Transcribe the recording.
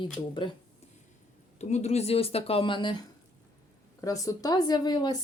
Добре. Тому, друзі, ось така у мене красота з'явилася.